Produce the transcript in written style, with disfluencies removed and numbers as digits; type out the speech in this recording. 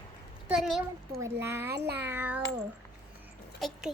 ตัวนี้มันปวดล้าเรา ไอ้